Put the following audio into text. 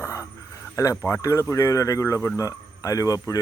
അല്ല, പാട്ടുകൾ പുഴയോരഴകുള്ള പെണ്ണ്, ആലുവ പുഴ.